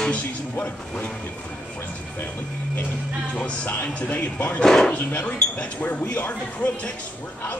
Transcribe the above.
Season, what a great gift for your friends and family. And you can get yours signed today at Barnes & Nobles in Metairie. That's where we are, the Crew of Tex. We're out.